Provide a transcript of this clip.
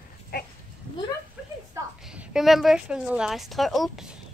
Alright. Luna, freaking stop. Remember from the last part? Oops.